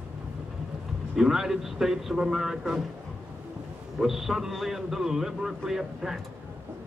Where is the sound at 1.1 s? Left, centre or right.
Centre.